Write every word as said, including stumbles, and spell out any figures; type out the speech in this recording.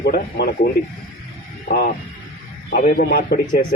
కూడా మనకు ఉంది. ఆ అవయవ మార్పిడి చేసే.